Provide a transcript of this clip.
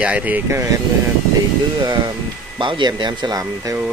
Dài thì các em thì cứ báo cho em thì em sẽ làm theo.